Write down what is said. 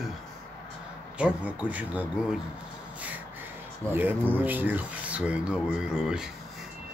Чем окончен огонь. Ладно, я получил свою новую роль.